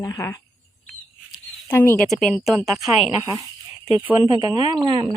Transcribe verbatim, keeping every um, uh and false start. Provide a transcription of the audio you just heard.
นะคะ ทางนี้ก็จะเป็นต้นตะไคร่นะคะถือฝนเพิ่นก็งามงามๆ